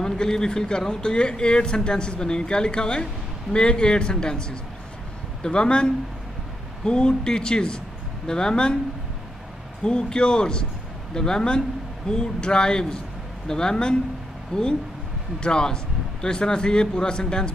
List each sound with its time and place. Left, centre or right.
0.0 s speech: centre
9.8 s speech: left